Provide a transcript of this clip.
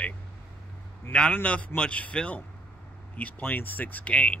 Not enough much film. He's playing 6 games.